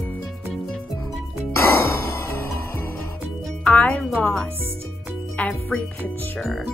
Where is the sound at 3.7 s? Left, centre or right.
Left.